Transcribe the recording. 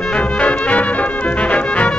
(no speech)